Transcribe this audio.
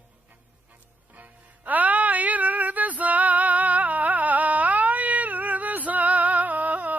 Ayırdı ayırdı.